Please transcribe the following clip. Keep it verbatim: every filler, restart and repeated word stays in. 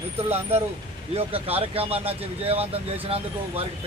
మిత్రులు అందరూ ఈ యొక్క కార్యక్రమాన్ని వచ్చి విజయవంతం చేసినందుకు వారికి.